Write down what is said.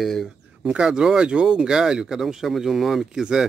Um cadroide ou um galho, cada um chama de um nome que quiser.